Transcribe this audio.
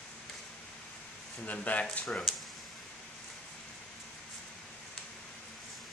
And then back through.